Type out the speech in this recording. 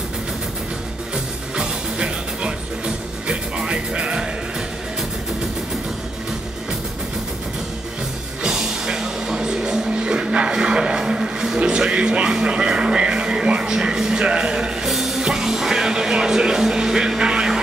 Can't hear the voices in my head. Can't hear the voices in my head. They say want to hurt me and I want you dead. Can't hear the voices in my